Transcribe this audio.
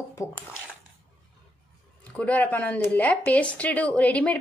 ಉಪ್ಪು. ಕುಡೋರ ಪನೊಂದಿಲ್ಲ pasted readymade.